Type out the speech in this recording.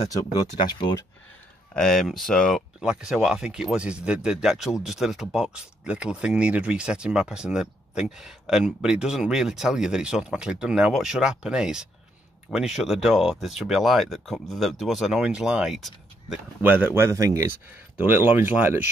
Set up, go to dashboard. So like I said, what I think it was is the actual, just the little box, little thing needed resetting by pressing the thing, but it doesn't really tell you that it's automatically done. Now what should happen is when you shut the door, there should be a light that comes. There was an orange light that, where the thing is, the little orange light that